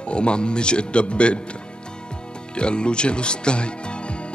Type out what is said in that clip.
O mammicedda bedda, chi a lu celu stai.